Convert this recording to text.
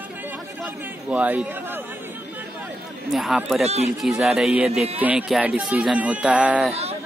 Wide यहाँ पर appeal की जा रही है, देखते हैं क्या डिसीजन होता है।